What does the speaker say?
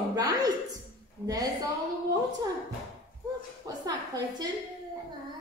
Right, there's all the water. Look, what's that, Clayton?